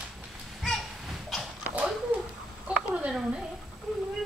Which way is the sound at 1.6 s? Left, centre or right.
Right.